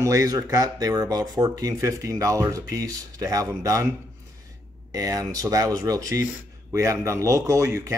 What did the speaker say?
Laser cut. They were about $14, $15 a piece to have them done. And so that was real cheap. We had them done local. You can.